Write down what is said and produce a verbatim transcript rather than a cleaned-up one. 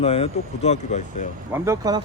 건너에는 또 고등학교가 있어요. 완벽한.